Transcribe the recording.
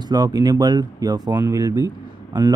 Lock enabled, your phone will be unlocked.